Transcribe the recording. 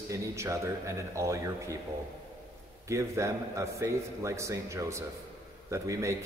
In each other and in all your people. Give them a faith like Saint Joseph, that we may